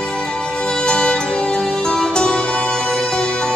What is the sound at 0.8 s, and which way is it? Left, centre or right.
Music, left.